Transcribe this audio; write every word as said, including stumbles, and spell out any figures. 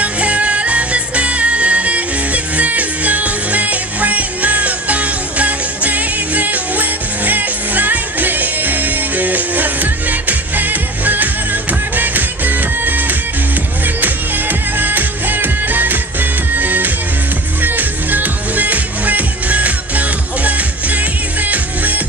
Care, I love the smell of it. Sticks and stones may break my bones, but chains and whips excite me. 'Cause I may be bad, but I'm perfectly good at it. It's in the air, I don't care, I love the smell of it. Sticks and stones may break my bones, but chains and whips.